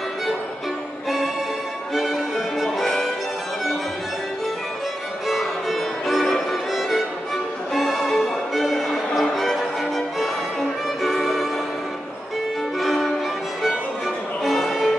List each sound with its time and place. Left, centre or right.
2.0 s music: centre
5.3 s music: centre
12.8 s violin: centre
13.6 s music: centre